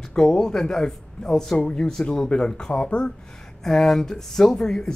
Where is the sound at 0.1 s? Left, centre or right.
Centre.